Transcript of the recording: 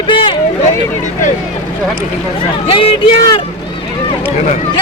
Jai NTR.